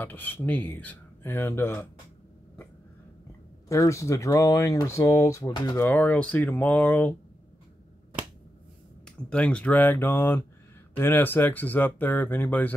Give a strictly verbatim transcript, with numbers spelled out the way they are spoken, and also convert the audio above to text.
To sneeze. And uh, there's the drawing results. We'll do the R L C tomorrow. Things dragged on. The N S X is up there if anybody's